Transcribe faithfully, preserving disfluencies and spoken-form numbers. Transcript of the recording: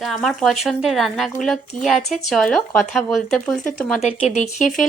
তো আমার পছন্দের রান্নাগুলো কি আছে চলো কথা বলতে বলতে তোমাদেরকে দেখিয়ে ফেলি।